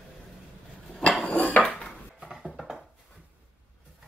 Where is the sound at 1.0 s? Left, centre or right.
Left.